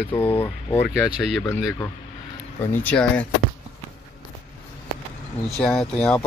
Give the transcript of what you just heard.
तो और क्या चाहिए बंदे को। तो नीचे आए तो यहाँ पर।